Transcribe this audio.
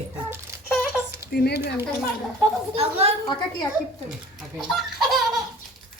తినేది అనుకున్నాను. అక్కకి అక్కి.